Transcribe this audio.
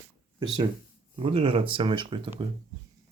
Писюнь, будеш гратися мишкою такою?